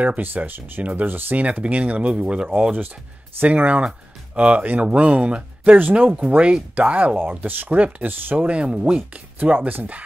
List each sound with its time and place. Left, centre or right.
0.2 s speech: right
1.4 s speech: right
6.1 s speech: right
7.4 s speech: right
8.4 s speech: right
9.4 s speech: right